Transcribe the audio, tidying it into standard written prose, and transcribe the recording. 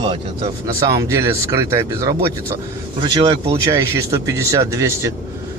Это на самом деле скрытая безработица. Потому что человек, получающий 150-200